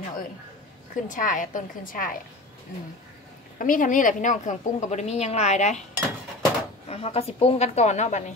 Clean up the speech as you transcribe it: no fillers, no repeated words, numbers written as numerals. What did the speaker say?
เฮาเอิ้น ขึ้นฉ่ายอะ ต้นขึ้นฉ่ายอะ ก็มีส่ำนี้แหละพี่น้อง เครื่องปรุงก็บ่ได้มีหยังหลายได้ เฮาก็สิปรุงกันก่อนเนาะบัดนี้